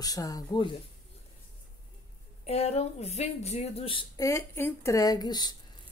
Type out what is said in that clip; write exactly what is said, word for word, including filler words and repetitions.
Puxar a agulha, eram vendidos e entregues.